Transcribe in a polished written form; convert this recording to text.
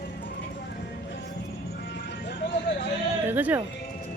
দেখেছো?